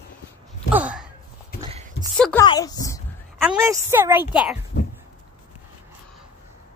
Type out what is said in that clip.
Oh. So guys, I'm gonna sit right there.